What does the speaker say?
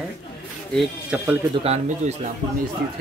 एक चप्पल के दुकान में जो इस्लामपुर में स्थित है।